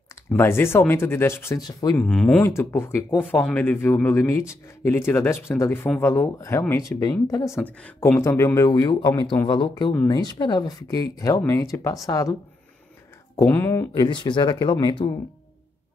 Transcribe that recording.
Mas esse aumento de 10% foi muito, porque conforme ele viu o meu limite, ele tira 10% dali, foi um valor realmente bem interessante. Como também o meu Will aumentou um valor que eu nem esperava, fiquei realmente passado como eles fizeram aquele aumento.